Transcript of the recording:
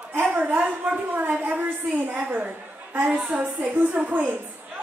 Ever. That is more people than I've ever seen, ever. That is so sick. Who's from Queens?